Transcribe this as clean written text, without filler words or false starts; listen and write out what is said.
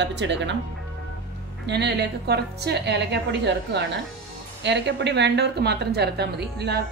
തിളപ്പിച്ചെടുക്കണം. ഞാനിതിലേക്ക് കുറച്ച് ഏലക്കാപ്പൊടി ചേർക്കുകയാണ്. ഏലക്കാപ്പൊടി വേണ്ടവർക്ക് മാത്രം ചേർത്താൽ മതി,